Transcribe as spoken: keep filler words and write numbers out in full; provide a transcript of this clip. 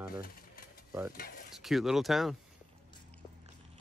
Matter. But it's a cute little town.